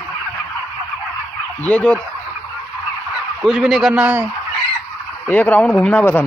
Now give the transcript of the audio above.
ये जो कुछ भी नहीं करना है, एक राउंड घूमना बस।